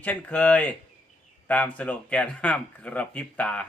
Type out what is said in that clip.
เช่นเคย ตามสโลแกนห้ามกระพริบตา